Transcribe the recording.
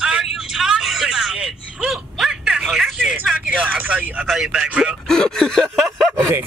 Are you talking about? Shit. Who? What the heck are you talking about? Yo, I'll call you back, bro. Okay,